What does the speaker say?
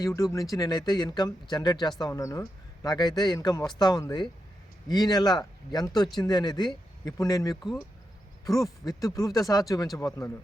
YouTube నుంచి నేనైతే income generate చేస్తూ ఉన్నాను. నాకైతే ఇన్కమ్ వస్తూ ఉంది. ఈ నెల ఎంత వచ్చింది అనేది ఇప్పుడు నేను మీకు ప్రూఫ్ విత్ ప్రూఫ్తో సహా చూపించబోతున్నాను.